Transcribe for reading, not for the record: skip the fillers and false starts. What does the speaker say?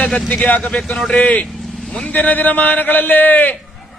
ಗದ್ದಿಗೆ ಆಗಬೇಕು ನೋಡ್ರಿ. ಮುಂದಿನ ದಿನಮಾನಗಳಲ್ಲಿ.